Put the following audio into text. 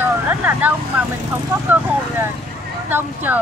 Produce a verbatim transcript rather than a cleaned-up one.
Rất là đông mà mình không có cơ hội trông chờ.